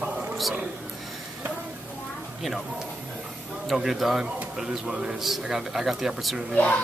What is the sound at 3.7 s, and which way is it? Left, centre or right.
Speech, centre.